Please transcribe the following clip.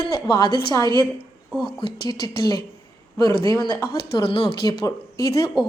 വാതിൽ ചാരിയത്. ഓ, കുറ്റിയിട്ടിട്ടില്ലേ? വെറുതെ വന്ന് അവർ തുറന്നു നോക്കിയപ്പോൾ ഇത്.